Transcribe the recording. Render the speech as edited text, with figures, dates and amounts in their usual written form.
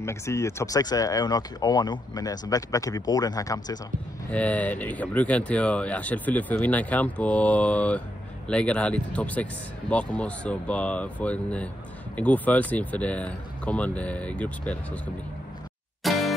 Man kan sige, at top 6 er jo nok over nu, men altså, hvad kan vi bruge den her kamp til så? Vi kan bruge den til at, ja, selvfølgelig for at vinne en kamp og lägga det här lite top 6 bakom oss och bara få en god følelse inför det kommande gruppspelet som ska bli.